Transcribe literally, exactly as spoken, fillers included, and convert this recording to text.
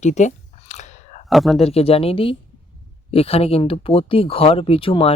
আপনাদেরকে জানিয়ে দিই, এখানে কিন্তু প্রতি ঘর পিছু।